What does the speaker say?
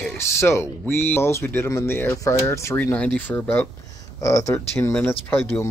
Okay, so we did them in the air fryer, 390 for about 13 minutes. Probably do them